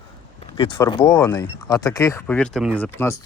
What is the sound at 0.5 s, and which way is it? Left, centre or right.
Speech, centre.